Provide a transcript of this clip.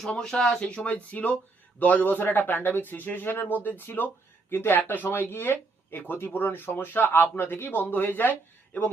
সমস্যা সেই সময় ছিল, 10 বছর একটা প্যান্ডামিক সিচুয়েশনের মধ্যে ছিল, কিন্তু একটা সময় গিয়ে এই ক্ষতিপূরণ সমস্যা আপনা থেকেই বন্ধ হয়ে যায় এবং।